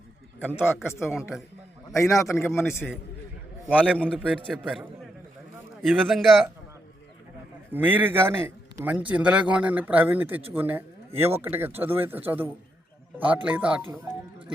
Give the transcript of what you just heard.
ఎంతో అక్కస్తూ ఉంటుంది. అయినా అతనికి మనిషి వాళ్ళే ముందు పేరు చెప్పారు. ఈ విధంగా మీరు కానీ మంచి ఇందులో కానీ ప్రావీణ్యం తెచ్చుకునే ఏ ఒక్కటికి చదువు అయితే చదువు, ఆటలు అయితే ఆటలు.